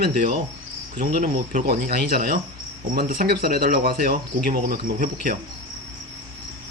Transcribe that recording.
돼요. 그 정도는 뭐 별거 아니잖아요. 엄마한테 삼겹살 해달라고 하세요. 고기 먹으면 금방 회복해요.